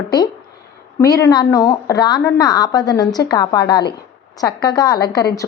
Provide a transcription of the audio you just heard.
మీరు నన్ను రానున్న ఆపద నుంచి కాపాడాలి. చక్కగా అలంకరించు.